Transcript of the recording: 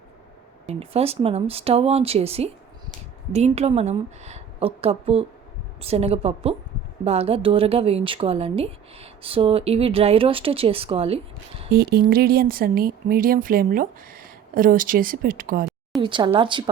First మనం stove on చేసి దీంట్లో మనం ఒక కప్పు శనగపప్పు బాగా దూరగా వేయించుకోవాలండి. సో ఇవి డ్రై రోస్టే చేసుకోవాలి. ఈ ఇంగ్రీడియంట్స్ అన్నీ మీడియం ఫ్లేమ్లో రోస్ట్ చేసి పెట్టుకోవాలి. ఇవి చల్లార్చి.